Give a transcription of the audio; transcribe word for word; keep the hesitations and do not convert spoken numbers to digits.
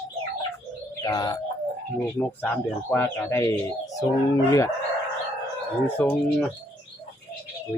ก็ ลูกนกสามเดือนกว่าก็ได้ส่งเลือด หรือส่ง ตัว